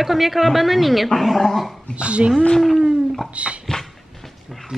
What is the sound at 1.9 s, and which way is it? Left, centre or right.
Speech, right.